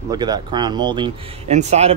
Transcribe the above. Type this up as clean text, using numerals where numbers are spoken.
Look at that crown molding. Inside of